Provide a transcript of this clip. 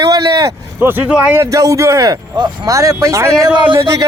આવ્યા ને તો સીધું અહીંયા જ જવું જોઈએ. મારે પૈસા લેવા અહીંયા જો આ હોય તો નજીક.